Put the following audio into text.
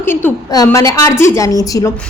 কিন্তু মানে আর্জি জানিয়েছিল।